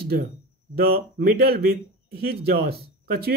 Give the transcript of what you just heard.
The middle with his jaws. कछुए।